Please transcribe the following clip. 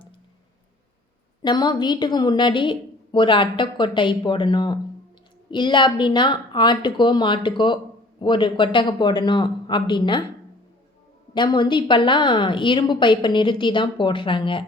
நம்ம வீட்டுக்கு முன்னாடி ஒரு அட்டைக்கொட்டை போடணும், இல்லை அப்படின்னா ஆட்டுக்கோ மாட்டுக்கோ ஒரு கொட்டகை போடணும் அப்படின்னா நம்ம வந்து இப்போல்லாம் இரும்பு பைப்பை நிறுத்தி தான் போடுறாங்க.